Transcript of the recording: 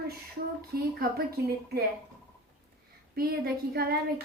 Şu ki kapı kilitli. Bir dakika ver ve.